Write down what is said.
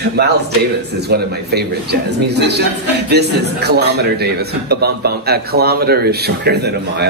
Miles Davis is one of my favorite jazz musicians. This is Kilometer Davis. A kilometer is shorter than a mile.